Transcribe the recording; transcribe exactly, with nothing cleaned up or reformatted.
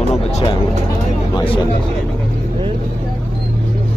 दोनों बच्चे आए हुए माशाअल्लाह।